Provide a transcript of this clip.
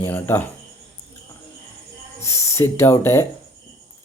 കേട്ടോ. Sit out.